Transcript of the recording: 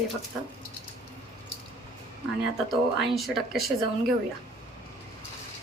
फक्त. आणि आता तो 80% शिजवून घेऊया.